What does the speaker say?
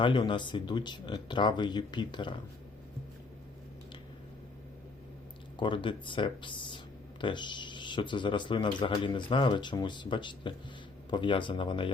Далі у нас йдуть трави Юпітера. Кордицепс. Теж, що це за рослина, взагалі не знаю, але чомусь, бачите, пов'язана вона.